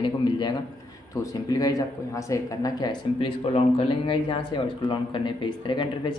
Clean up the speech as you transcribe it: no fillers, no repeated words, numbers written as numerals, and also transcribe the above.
को मिल जाएगा। तो सिंपली गाइज आपको यहाँ से करना क्या है, simply scroll down कर लेंगे गाइज यहाँ से, और स्क्रॉल डाउन करने पे इस तरह का इंटरफेस।